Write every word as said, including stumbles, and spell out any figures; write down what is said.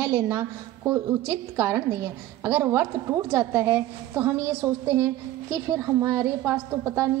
लेना कोई उचित कारण नहीं है। अगर व्रत टूट जाता है तो हम ये सोचते हैं कि फिर हमारे पास तो पता नहीं।